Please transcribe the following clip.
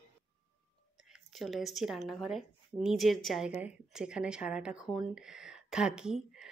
চলে এসেছি রান্নাঘরে, নিজের জায়গায়, যেখানে সারাটাক্ষণ থাকি।